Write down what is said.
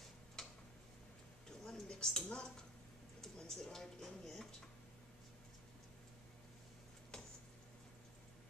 Don't want to mix them up with the ones that aren't in yet.